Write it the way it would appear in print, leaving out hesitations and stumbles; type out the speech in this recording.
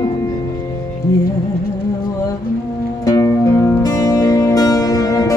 夜晚。